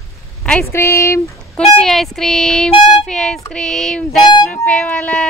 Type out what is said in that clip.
Ice cream, kulfi ice cream, kulfi ice cream 10 रुपए वाला।